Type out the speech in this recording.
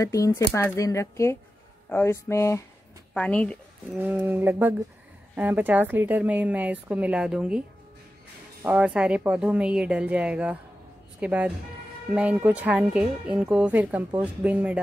3 से 5 दिन रख के और इसमें पानी लगभग 50 लीटर में मैं इसको मिला दूँगी और सारे पौधों में ये डल जाएगा। उसके बाद मैं इनको छान के इनको फिर कंपोस्ट बिन में डाल।